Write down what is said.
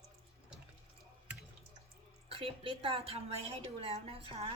คลิปลิตาทำไว้ให้ดูแล้วนะคะ